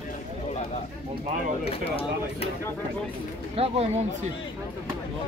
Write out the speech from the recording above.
Kako je, momci?